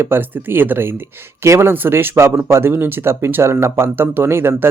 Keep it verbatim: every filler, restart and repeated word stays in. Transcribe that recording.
పరిస్థితి ఎదురైంది. కేవలం సురేష్ బాబును పదవి నుంచి తప్పించాలన్న పంతంతోనే ఇదంతా.